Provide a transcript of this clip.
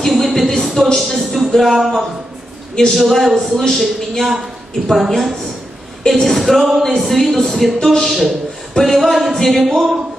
Выпитый с точностью в граммах, не желая услышать меня и понять, эти скромные с виду святоши поливали дерьмом.